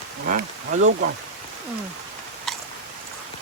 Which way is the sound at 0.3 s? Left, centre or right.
Right.